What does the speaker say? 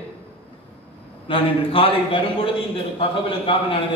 நான் இன்று காலை வரும்பொழுது இந்த தகவலுக்காக நான்.